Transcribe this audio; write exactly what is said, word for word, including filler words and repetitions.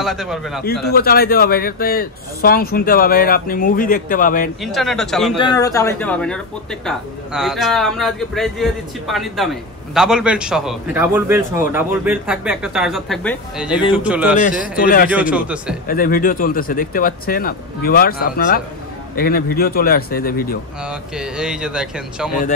চালাতে পারবেন আপনারা। ইউটিউবও চালাইতে পারবেন, এটাতে সং শুনতে পাবেন, আপনি মুভি দেখতে পাবেন, ইন্টারনেটও চালানো ইন্টারনেটও চালাইতে পারবেন। এটা প্রত্যেকটা। এটা আমরা আজকে প্রাইস দিয়ে দিচ্ছি পানির দামে, ডাবল বেল্ট সহ। ডাবল বেল্ট সহ, ডাবল বেল্ট থাকবে, একটা চার্জার থাকবে। এই যে ইউটিউব চলে আসছে, চলে আসছে, ভিডিও চলতেছে, এই যে ভিডিও চলতেছে, দেখতে পাচ্ছেন ভিউয়ার্স আপনারা, এখানে ভিডিও চলে আসছে, এই যে ভিডিও। ওকে, এই যে দেখেন চমৎকার।